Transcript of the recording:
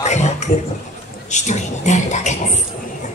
暗く一人になるだけです。